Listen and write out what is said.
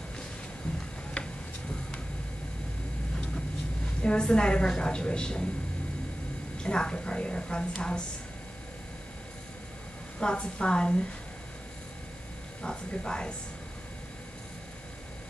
It was the night of our graduation, an after party at our friend's house. Lots of fun, lots of goodbyes.